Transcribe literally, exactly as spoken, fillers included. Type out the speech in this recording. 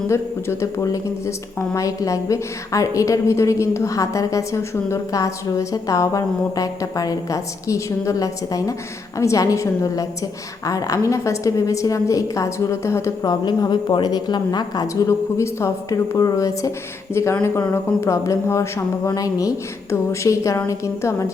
সুন্দর, পুজোতে পরলে কিন্তু জাস্ট অমায়িক লাগবে। আর এটার ভিতরে কিন্তু হাতার কাছেও সুন্দর কাজ রয়েছে, তাও আবার মোটা একটা পাড়ের কাজ। কি সুন্দর লাগছে তাই না? আমি জানি সুন্দর লাগছে। আর আমি না ফার্স্টে ভেবেছিলাম যে এই কাজগুলোতে হয়তো প্রবলেম হবে, পরে দেখলাম না, কাজগুলো খুবই সফটের উপর রয়েছে, যে কারণে কোনো রকম প্রবলেম হওয়ার সম্ভাবনাই নেই। তো সেই কারণে কিন্তু আমার।